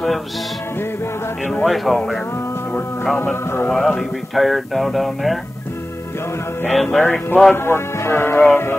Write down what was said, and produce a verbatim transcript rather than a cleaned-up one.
Lives in Whitehall there. He worked for Howmet for a while. He retired now down there. And Larry Flood worked for uh, the